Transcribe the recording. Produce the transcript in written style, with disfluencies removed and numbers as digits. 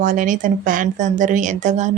కావాలని తన ఫ్యాన్స్ అందరూ ఎంతగానో.